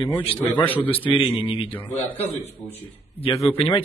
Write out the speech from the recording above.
Отчество и ваше удостоверение не видел. Вы отказываетесь получить? Вы понимаете,